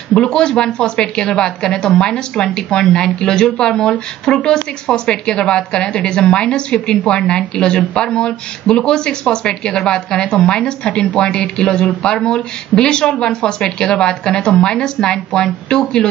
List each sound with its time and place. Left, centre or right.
0.2 s a woman's voice: centre